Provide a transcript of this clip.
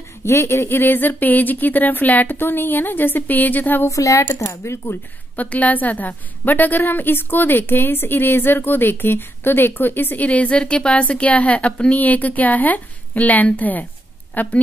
ये eraser page की तरह फ्लैट तो नहीं है ना, जैसे पेज था वो फ्लैट था, बिल्कुल पतला सा था। बट अगर हम इसको देखें, इस इरेजर को देखें, तो देखो इस इरेजर के पास क्या है, अपनी एक क्या है, लेंथ है, अपनी।